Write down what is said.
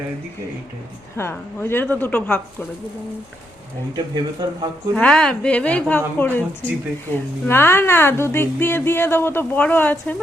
এদিকে, এইটা এদিকে। হ্যাঁ, ওই জন্য তো দুটো ভাগ করে দিলাম। ওইটা ভেবে তো আর ভাগ করি। হ্যাঁ, ভেবেই ভাগ করেছি। না না, দুদিক দিয়ে দিয়ে দেবো তো, বড় আছে না।